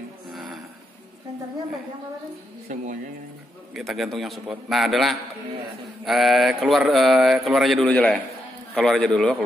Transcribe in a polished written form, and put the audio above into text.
Nah. Senternya panjang kemarin. Semuanya ini. Kita gantung yang support. Nah, adalah keluar aja dulu aja lah ya. Keluar aja dulu.